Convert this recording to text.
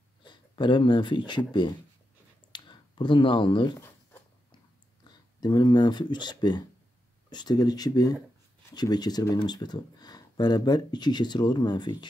Bərabər mənfi 2B. Burada nə alınır? Deməli, mənfi 3B. Üstəgəl 2B. 2B keçir, B-nin müsbəti var. Bərabər 2 keçir olur mənfi 2.